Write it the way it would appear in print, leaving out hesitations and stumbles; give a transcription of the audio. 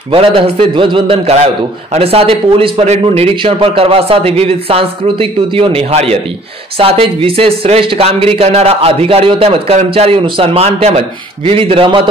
વરદ હસ્તે ધ્વજવંદન કરાયું હતું અને સાથે પોલીસ પરેડનું નિરીક્ષણ પણ કરવા સાથે વિવિધ સાંસ્કૃતિક કૃતિઓ નિહાળી હતી. સાથે જ વિશેષ શ્રેષ્ઠ કામગીરી કરનારા અધિકારીઓ તેમજ કર્મચારીઓનું સન્માન તેમજ વિવિધ રમતો.